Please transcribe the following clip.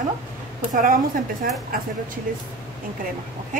Pues ahora vamos a empezar a hacer los chiles en crema, ¿ok?